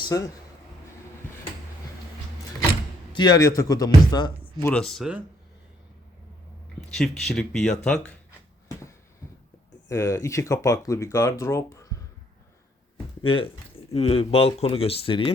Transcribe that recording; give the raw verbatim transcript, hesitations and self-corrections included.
Diğer yatak odamız da burası. Çift kişilik bir yatak. Ee, iki kapaklı bir gardırop ve e, balkonu göstereyim.